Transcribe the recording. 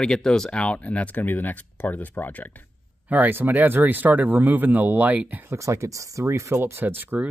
To get those out, and that's going to be the next part of this project. All right, so my dad's already started removing the light. Looks like it's 3 Phillips head screws.